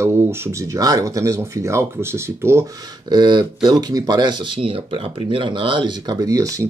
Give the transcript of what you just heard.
Ou subsidiária, ou até mesmo a filial que você citou. Pelo que me parece, assim, a primeira análise caberia, assim,